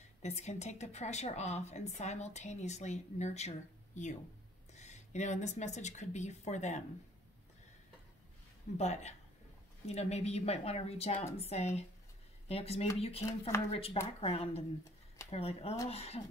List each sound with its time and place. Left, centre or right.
0.2 s a woman's voice: left
8.7 s a woman's voice: left